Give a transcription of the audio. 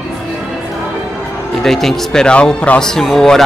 E daí tem que esperar o próximo horário.